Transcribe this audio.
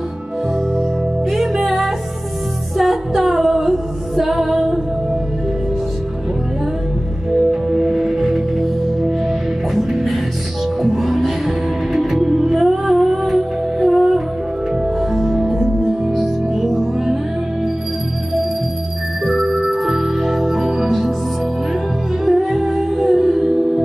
Pimeässä talossa. Kuolen, kunnes kuolen. Kunnes kuolen. Kunnes kuolen.